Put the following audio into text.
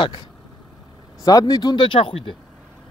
აქ. ზადნით უნდა ჩახვიდე.